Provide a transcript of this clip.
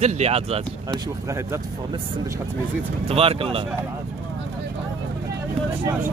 Zelli ɛad zat. Hada ci weqt ɣa hedda teffeɣ ma tessen cḥal tmiẓit. Tbarek Allah.